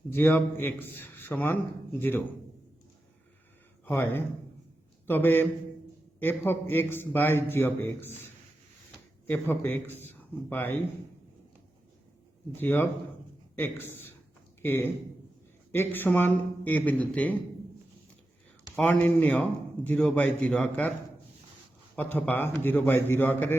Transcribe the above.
G of x সমান zero হয়, তবে f of x by g of x, f of x by g of x K x সমান এ বিন্দুতে অনির্ণেয় 0 by 0 আকার অথবা 0 বাই 0 আকারের।